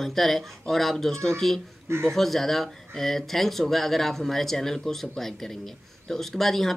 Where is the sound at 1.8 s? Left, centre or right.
Right.